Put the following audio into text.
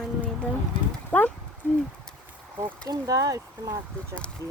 Mıydı? Lan. Korktum da üstüme atlayacak diye.